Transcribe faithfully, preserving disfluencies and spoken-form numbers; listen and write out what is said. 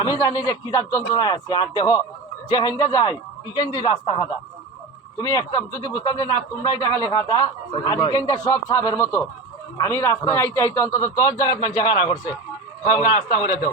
আমি জানি যে কি তার যন্ত্রণায় আছে। আর দেখো, যেখানটা যাই ইখান দিয়ে রাস্তা খাদা। তুমি একটা যদি বুঝতাম যে না তোমরা এটা খালি খাদা আর ইখানটা সব সাপের মতো। আমি রাস্তায় আইতে আইতে অন্তত দশ জায়গাত মানুষ খাড়া করছে, রাস্তা করে দাও।